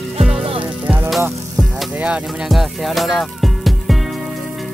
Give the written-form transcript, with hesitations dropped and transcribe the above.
谁要肉肉？来，谁要？你们两个谁要肉肉？